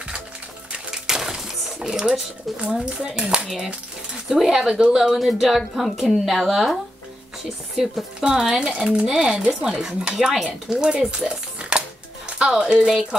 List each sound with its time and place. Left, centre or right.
0.9 s a sound: centre
2.5 s a woman's voice: centre
3.4 s a woman's voice: centre
8.2 s a woman's voice: centre